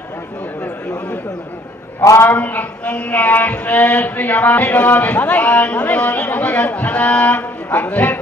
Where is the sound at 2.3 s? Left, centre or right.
Left.